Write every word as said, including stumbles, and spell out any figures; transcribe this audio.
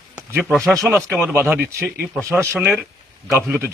যে প্রশাসন আজকে আমাদের বাধা দিচ্ছে, এই প্রশাসনের গাফিলতির।